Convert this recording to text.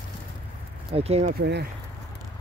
I came up here now.